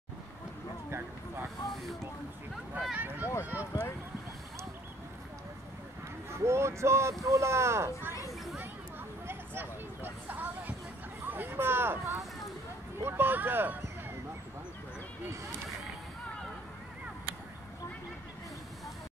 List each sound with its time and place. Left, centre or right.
0.8 s a sound: right
1.7 s speech: centre
2.9 s speech: right
6.4 s speech: right
9.3 s vehicle: right
11.2 s a sound: right
13.0 s speech: right